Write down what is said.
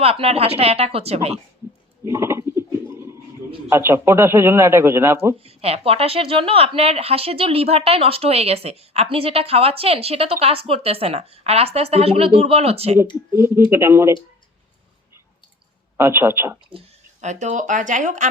আপনার হাঁসটা অ্যাটাক হচ্ছে ভাই। আচ্ছা, পটাশের জন্য অ্যাটাক হচ্ছে না আপু? হ্যাঁ, পটাশের জন্য আপনার হাঁসের যে লিভারটাই নষ্ট হয়ে গেছে, আপনি যেটা খাওয়াচ্ছেন সেটা তো কাজ করতেছে না, আর আস্তে আস্তে হাঁসগুলো দুর্বল হচ্ছে। মরে। আচ্ছা আচ্ছা। তো যাই হোক।